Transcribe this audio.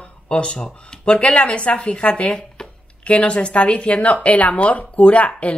Osho. Porque en la mesa, fíjate que nos está diciendo el amor cura el